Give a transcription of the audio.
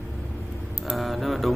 Nếu mà đúng.